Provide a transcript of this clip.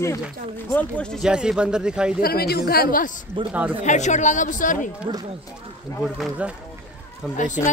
जैसे ही बंदर दिखाई दे तो हेडशॉट लगा बस सर। बुढ़ हम देखेंगे।